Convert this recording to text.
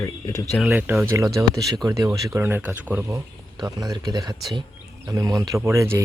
YouTube চ্যানেলে একটা ওই যে লজ্জাবতী শিকড় দিয়ে বশীকরণের কাজ করব, তো আপনাদেরকে দেখাচ্ছি। আমি মন্ত্র পড়ে যেই।